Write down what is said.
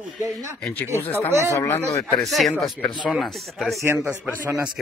En Chikus estamos hablando de 300 personas, 300 personas que